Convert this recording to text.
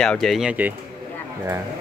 Chào chị nha chị. Dạ.